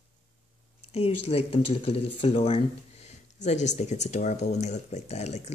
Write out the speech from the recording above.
I usually like them to look a little forlorn, because I just think it's adorable when they look like that, like a